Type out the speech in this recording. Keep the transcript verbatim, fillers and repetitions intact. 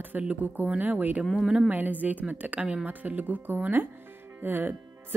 የማትፈልጉ ከሆነ ወይ ደግሞ ምንም አይነት ዘይት መጠቀም የማትፈልጉ ከሆነ።